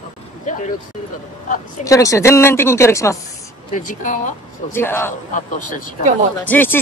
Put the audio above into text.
じゃあ協力するかどうか。協力します。全面的に協力します。で、時間は？時間発表した時間。今日もう17